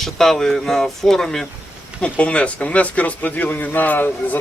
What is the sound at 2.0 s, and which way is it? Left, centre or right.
A man's voice, centre.